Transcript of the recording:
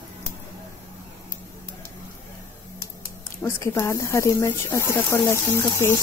उसके बाद हरी मिर्च, अदरक और लहसुन का पेस्ट।